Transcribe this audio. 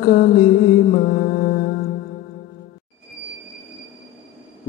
Kelima.